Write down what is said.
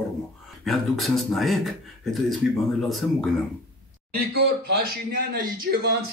Մի հատ դուք սենց նայեք, հետո ես մի բան էլ ասեմ ու գնամ։ Նիկոլ Փաշինյանը իջևանցի։